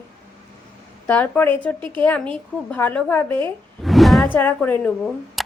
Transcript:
তারপর এঁচোড়টিকে আমি খুব ভালোভাবে নাড়াচাড়া করে নেব।